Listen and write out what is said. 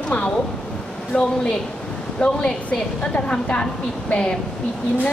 เหมา ลงเหล็ก ลงเหล็กเสร็จก็จะทำการปิดแบบปิด inner.